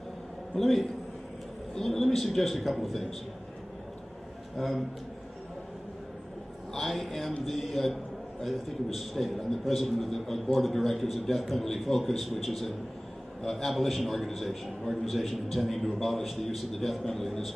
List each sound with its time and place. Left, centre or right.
0.6 s a man's voice: centre
4.6 s a man's voice: centre
6.7 s a man's voice: centre